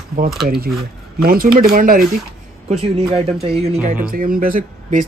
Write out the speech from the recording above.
बहुत प्यारी चीज़ है। मानसून में डिमांड आ रही थी कुछ यूनिक आइटम चाहिए, यूनिक आइटम चाहिए। हम वैसे।